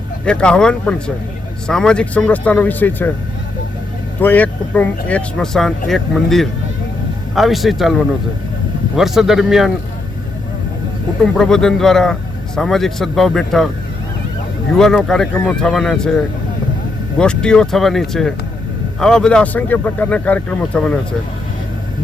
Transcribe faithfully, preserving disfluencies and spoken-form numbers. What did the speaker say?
એક આહવાન પણ છે. સામાજિક સમરસતાનો વિષય છે, તો એક કુટુંબ, એક સ્મશાન, એક મંદિર, આ વિષય ચાલવાનો છે. વર્ષ દરમિયાન કુટુંબ પ્રબોધન દ્વારા સામાજિક સદભાવ બેઠક, યુવાનો કાર્યક્રમો થવાના છે, ગોષ્ઠીઓ થવાની છે, આવા બધા અસંખ્ય પ્રકારના કાર્યક્રમો થવાના છે.